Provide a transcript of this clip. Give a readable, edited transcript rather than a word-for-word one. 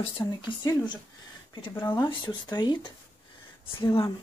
Овсяный кисель уже перебрала, все стоит. Слила.